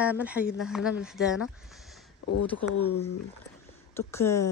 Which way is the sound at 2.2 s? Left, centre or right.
Left.